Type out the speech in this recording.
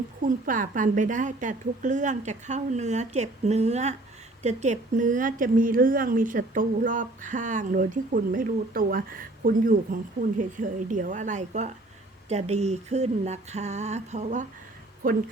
คุณฝ่าฟันไปได้แต่ทุกเรื่องจะเข้าเนื้อเจ็บเนื้อ จะเจ็บเนื้อจะมีเรื่องมีศัตรูรอบข้าง โดยที่คุณไม่รู้ตัว คุณอยู่ของคุณเฉยๆเดี๋ยวอะไรก็ จะดีขึ้นนะคะ เพราะว่า คน